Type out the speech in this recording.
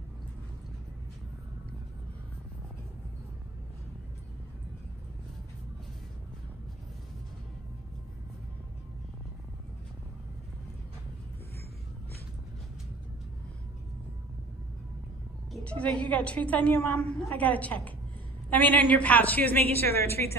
She's like, you got treats on you, Mom? I got to check. I mean, in your pouch. She was making sure there were treats.